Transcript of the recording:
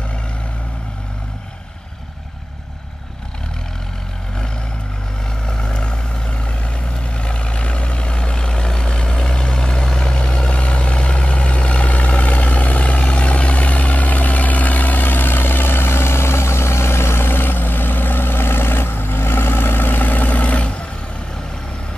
(no speech)